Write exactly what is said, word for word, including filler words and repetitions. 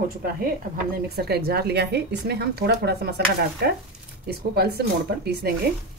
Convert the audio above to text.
हो चुका है। अब हमने मिक्सर का एक जार लिया है, इसमें हम थोड़ा थोड़ा सा मसाला डालकर इसको पल्स मोड पर पीस लेंगे।